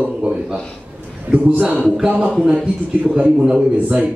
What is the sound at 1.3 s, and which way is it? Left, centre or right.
Speech, right.